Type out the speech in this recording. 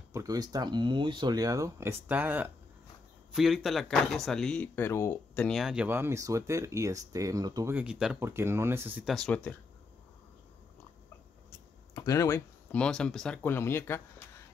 Porque hoy está muy soleado. Fui ahorita a la calle, salí, pero llevaba mi suéter y me lo tuve que quitar porque no necesita suéter. Pero anyway, vamos a empezar con la muñeca.